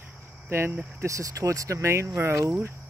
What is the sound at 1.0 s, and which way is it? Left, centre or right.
Speech, right.